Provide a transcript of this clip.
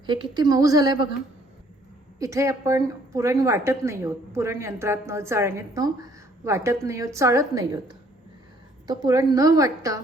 हे किती मऊ झालं आहे बघा. इथे आपण पुरण वाटत नाही आहोत, पुरण यंत्रातनं चाळणीतनं वाटत नाही आहोत, चाळत नाही आहोत. तर पुरण न वाटता.